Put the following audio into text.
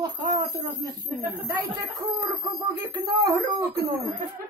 Хату рознесу. Дайте курку, бо вікно грукну.